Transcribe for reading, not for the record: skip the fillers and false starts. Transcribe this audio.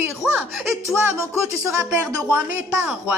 Roi. Et toi, Manco, tu seras père de roi, mais pas un roi.